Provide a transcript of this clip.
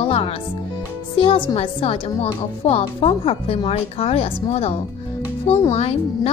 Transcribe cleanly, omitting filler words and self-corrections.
She has made such amount of wealth from her primary career as model. Full name.